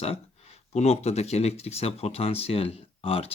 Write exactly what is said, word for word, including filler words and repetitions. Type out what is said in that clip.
Bu noktadaki elektriksel potansiyel artı.